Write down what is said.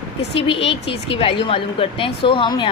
किसी भी एक चीज़ की वैल्यू मालूम करते हैं। सो हम यहाँ।